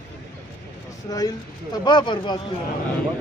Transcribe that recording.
اسرائیل تباہ برباد ڪيو.